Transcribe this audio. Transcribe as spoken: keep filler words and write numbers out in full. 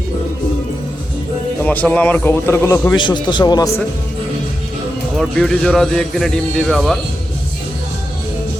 তো মাশাআল্লাহ আমার কবুতরগুলো খুবই সুস্থ সবল আছে। আমার বিউটি জোড়া দিয়ে একদিনে ডিম দিবে আবার।